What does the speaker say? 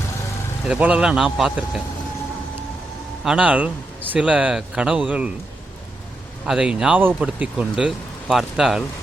இதை போலெல்லாம் நான் பார்த்துருக்கேன். ஆனால் சில கனவுகள் அதை ஞாபகப்படுத்தி கொண்டு பார்த்தால்.